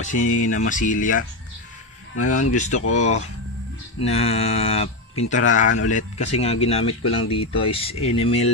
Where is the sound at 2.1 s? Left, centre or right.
Left.